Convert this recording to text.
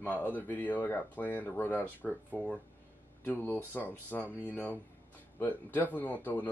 My other video I got planned, I wrote out a script for. Do a little something, something, you know. But I'm definitely going to throw another.